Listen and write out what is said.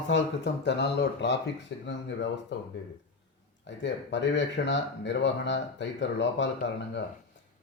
సంవత్సరాల క్రితం తెనాలిలో ట్రాఫిక్ సిగ్నలింగ్ వ్యవస్థ ఉండేది. అయితే పర్యవేక్షణ, నిర్వహణ తదితర లోపాల కారణంగా.